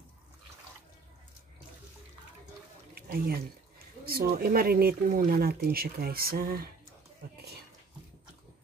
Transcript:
Ayan. So, i-marinate muna natin siya guys, ha. Okay.